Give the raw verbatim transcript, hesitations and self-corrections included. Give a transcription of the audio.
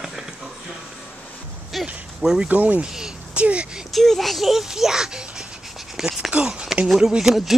Where are we going? To, to the Limpia. Let's go. And what are we gonna do?